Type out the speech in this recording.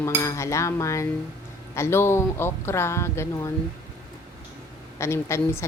Mga halaman, talong, okra, ganun. Tanim-tanim sa